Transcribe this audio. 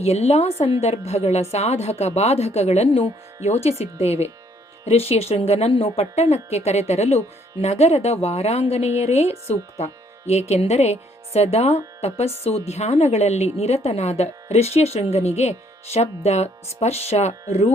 ಎಲ್ಲ ಸಂದರ್ಭಗಳ ಸಾಧಕ ಬಾಧಕಗಳನ್ನು ಯೋಚಿಸಿದ್ದೇವೆ. ಋಷ್ಯಶೃಂಗನನ್ನು ಪಟ್ಟಣಕ್ಕೆ ಕರೆತರಲು ನಗರದ ವಾರಾಂಗನೆಯರೇ ಸೂಕ್ತ. ಏಕೆಂದರೆ ಸದಾ ತಪಸ್ಸು ಧ್ಯಾನಗಳಲ್ಲಿ ನಿರತನಾದ ಋಷ್ಯಶೃಂಗನಿಗೆ ಶಬ್ದ, ಸ್ಪರ್ಶ,